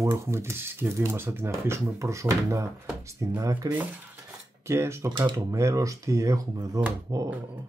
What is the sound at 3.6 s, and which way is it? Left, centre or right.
Speech, right.